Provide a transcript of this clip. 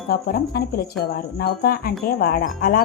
నౌకాపురం అని పిలిచేవారు. నౌక అంటే వాడ. అలా.